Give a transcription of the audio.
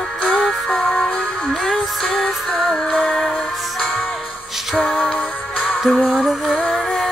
The phone, this is the last straw. Don't wanna hurt.